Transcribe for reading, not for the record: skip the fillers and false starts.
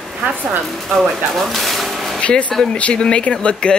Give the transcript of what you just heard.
Have some. Oh, wait, that one? She's been making it look good.